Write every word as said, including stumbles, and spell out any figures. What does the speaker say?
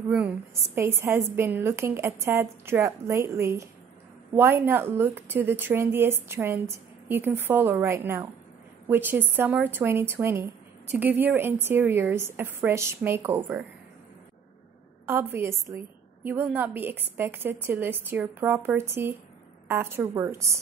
Room space has been looking a tad drought lately, why not look to the trendiest trend you can follow right now, which is summer twenty twenty, to give your interiors a fresh makeover? Obviously, you will not be expected to list your property afterwards.